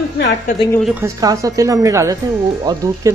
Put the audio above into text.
इसमें ऐड कर देंगे वो जो खसखस और तिल हमने डाले थे वो, और दूध के।